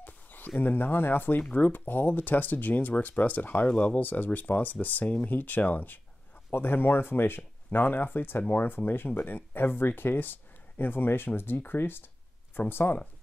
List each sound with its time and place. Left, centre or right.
0.0 s a sound: left
0.6 s speech: left
6.5 s speech: left